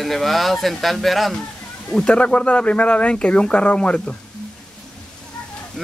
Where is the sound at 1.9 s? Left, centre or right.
Centre.